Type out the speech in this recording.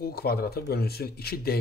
U kvadratı bölünsün 2D.